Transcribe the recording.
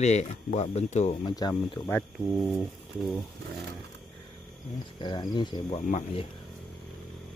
Buat bentuk macam bentuk batu tu ya. Sekarang ni saya buat mark je.